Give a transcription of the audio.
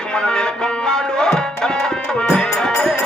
మన నెలకొన్నాడు.